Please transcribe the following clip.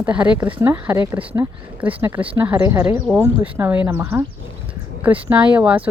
ಮತ್ತು ಹರೇ ಕೃಷ್ಣ ಹರೇ ಕೃಷ್ಣ ಕೃಷ್ಣ ಕೃಷ್ಣ ಹರೇ ಹರೇ. ಓಂ ವಿಷ್ಣವೇ ನಮಃ. ಕೃಷ್ಣಾಯ ವಾಸು.